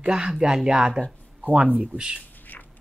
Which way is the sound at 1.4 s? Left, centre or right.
Right.